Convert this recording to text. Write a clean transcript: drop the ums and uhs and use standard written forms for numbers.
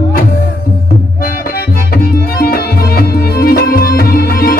(no speech)